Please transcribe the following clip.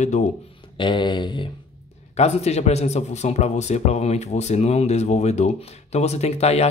Caso não esteja aparecendo essa função para você, provavelmente você não é um desenvolvedor. Então você tem que estar aí.